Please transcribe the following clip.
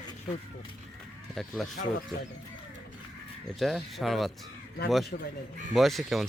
70। 1,70,000। এটা ষাঁড় বাচ্চা। বয়সে কেমন?